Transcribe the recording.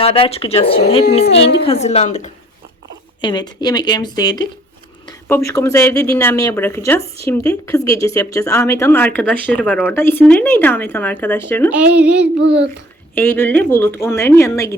Beraber çıkacağız şimdi. Hepimiz giyindik, hazırlandık. Evet, yemeklerimizi de yedik. Babuşkomuzu evde dinlenmeye bırakacağız. Şimdi kız gecesi yapacağız. Ahmet Han'ın arkadaşları var orada. İsimleri neydi Ahmet Han arkadaşlarının? Eylül Bulut. Eylül'le Bulut. Onların yanına gidiyoruz.